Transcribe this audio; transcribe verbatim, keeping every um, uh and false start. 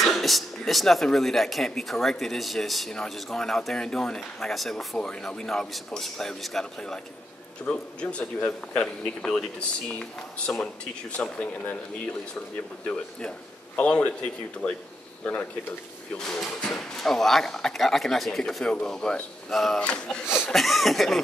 It's, it's nothing really that can't be corrected. It's just, you know, just going out there and doing it. Like I said before, you know, we know how we're supposed to play. We just gotta play like it. Jabril, Jim said you have kind of a unique ability to see someone teach you something and then immediately sort of be able to do it. Yeah. How long would it take you to, like, learn how to kick a field goal, let's say? Oh, I, I, I can actually kick a field goal, but um,